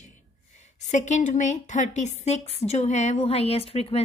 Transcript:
Second में 36 जो है वो हाईएस्ट फ्रीक्वेंसी।